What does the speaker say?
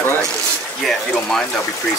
Yeah, if you don't mind, that'll be pretty.